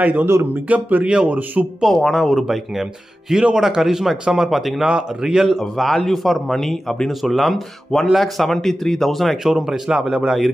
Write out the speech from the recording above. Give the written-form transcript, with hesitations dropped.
இது வந்து ஒரு மிகப்பெரிய ஒரு சூப்பரான ஒரு பைக்குங்க. ஹீரோவோட கரிஸ்மா XMR பார்த்தீங்கன்னா real value for money அப்படின்னு சொல்லலாம். 1,73,000 எக்ஷோரூம் ப்ரைஸில் அவைலபிளாக.